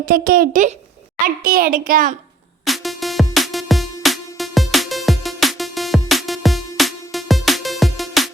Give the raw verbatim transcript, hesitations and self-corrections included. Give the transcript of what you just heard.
ഏത്തക്ക ഇട്ട് അട്ടിയെടുക്കാം.